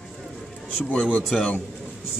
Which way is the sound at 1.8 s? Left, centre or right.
Centre.